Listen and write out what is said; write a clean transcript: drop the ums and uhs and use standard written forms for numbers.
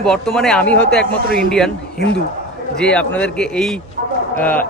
বর্তমানে আমি হয়তো একমাত্র ইন্ডিয়ান হিন্দু যে আপনাদেরকে এই